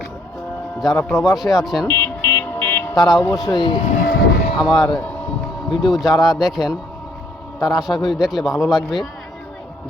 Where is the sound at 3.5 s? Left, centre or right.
Left.